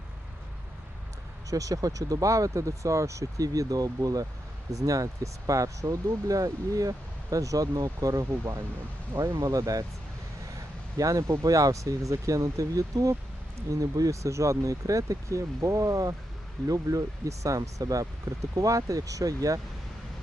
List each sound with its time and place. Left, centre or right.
1.5 s speech: right
8.2 s speech: right
9.4 s speech: right
10.9 s speech: right